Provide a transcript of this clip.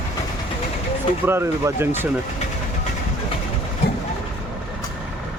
சூப்பராக இருக்குதுப்பா ஜங்ஷனு.